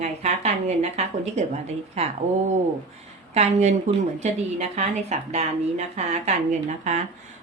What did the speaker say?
ไงคะการเงินนะคะ คนที่เกิดวันอาทิตย์ค่ะ โอ้ การเงินคุณเหมือนจะดีนะคะ ในสัปดาห์นี้นะคะ การเงินนะคะ